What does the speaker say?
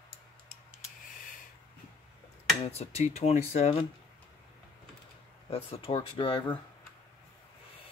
And it's a T27. That's the Torx driver.